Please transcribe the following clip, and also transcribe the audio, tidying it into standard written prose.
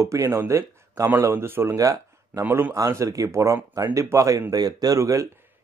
ஒப்பீனியனை வந்து கமெண்டில் வந்து சொல்லுங்கள். நம்மளும் ஆன்சர் கீ போகிறோம். கண்டிப்பாக இன்றைய தேர்வுகள்.